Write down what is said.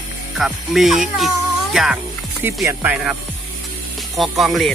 ครับ มีอีกอย่างที่เปลี่ยนไปนะครับ คอกองเล